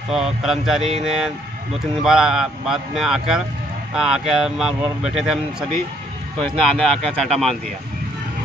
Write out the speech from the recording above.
तो कर्मचारी ने 2-3 बार बाद में आकर रोड पर बैठे थे हम सभी, तो इसने आने आकर चांटा मार दिया।